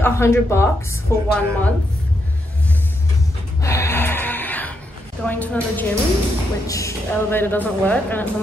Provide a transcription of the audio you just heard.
$100 for 1 month. Going to another gym, which elevator doesn't work, and it's